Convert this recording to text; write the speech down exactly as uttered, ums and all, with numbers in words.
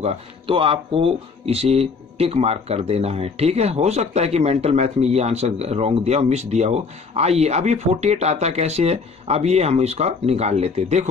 तो आपको इसे टिक मार्क कर देना है, ठीक है। हो सकता है कि मेंटल मैथ में ये आंसर रॉन्ग दिया हो, मिस दिया हो। आइए अभी अड़तालीस आता कैसे है, अब ये हम इसका निकाल लेते हैं। देखो।